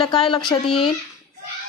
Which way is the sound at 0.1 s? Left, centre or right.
Centre.